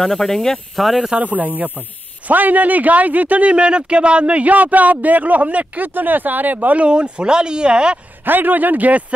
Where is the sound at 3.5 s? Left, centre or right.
Right.